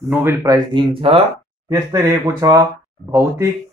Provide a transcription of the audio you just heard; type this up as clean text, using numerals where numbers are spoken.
Nobel prize दिइन्छ। त्यस्तै रहेको छ भौतिक।